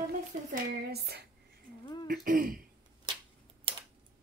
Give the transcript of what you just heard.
I have my scissors.